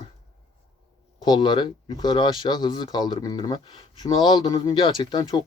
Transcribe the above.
Kolları yukarı aşağı hızlı kaldırıp indirme. Şunu aldınız mı gerçekten çok